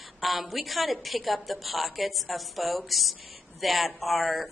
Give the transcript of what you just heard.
We kind of pick up the pockets of folks that are